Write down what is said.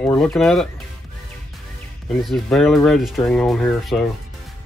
We're looking at it, and this is barely registering on here, so.